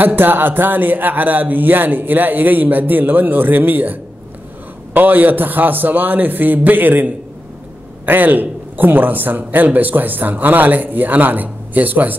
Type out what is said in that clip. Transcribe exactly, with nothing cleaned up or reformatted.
Xataa ataanii acraabiyaani, ilaa iga yimaadiin laba nin oo reemiyi ah oo yatakhaasamaani fii bi'rin, ceel ku muransan. Ceel bay isku haystaan, anaa leh iyo anaa leh iyo isku haystaan.